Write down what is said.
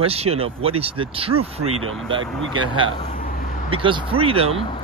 Question of what is the true freedom that we can have. Because freedom